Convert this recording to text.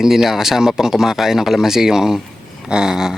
Hindi na kasama pang kumakain ng kalamansi yung